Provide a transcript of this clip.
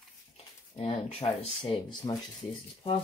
And try to save as much of these as possible.